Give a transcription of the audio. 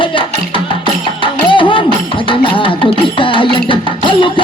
ఓహం తగిన కుకితాయంటే.